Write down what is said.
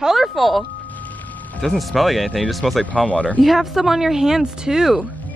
Colorful. It doesn't smell like anything, it just smells like palm water. You have some on your hands too.